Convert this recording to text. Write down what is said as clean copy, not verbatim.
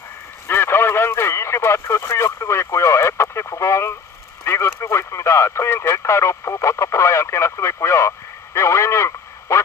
예, 저는 현재 20W 출력 쓰고 있고요. FT90 rig 쓰고 있습니다. Twin delta loop butterfly 안테나 쓰고 있고요. 예, 오해님 오늘.